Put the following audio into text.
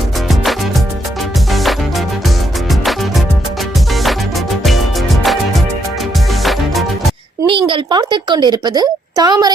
நீங்கள் பார்த்துக் கொண்டிருப்பது தாமரை.